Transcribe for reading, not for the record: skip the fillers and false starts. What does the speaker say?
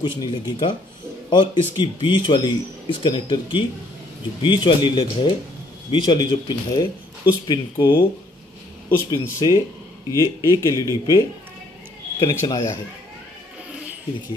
कुछ नहीं लगेगा। और इसकी बीच वाली, इस कनेक्टर की जो बीच वाली लेग है, बीच वाली जो पिन है, उस पिन से ये एक एलईडी पे कनेक्शन आया है। ये देखिए।